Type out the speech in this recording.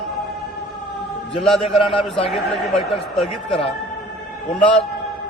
जिल्हाधिकाऱ्यांना आम्ही सांगितलं की बैठक स्थगित करा. पुन्हा.